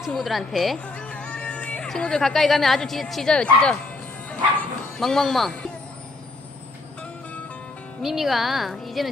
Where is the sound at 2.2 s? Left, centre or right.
Centre.